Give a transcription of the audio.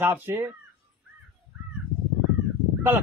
हिसाब से गलत।